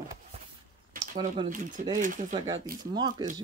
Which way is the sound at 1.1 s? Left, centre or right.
Centre.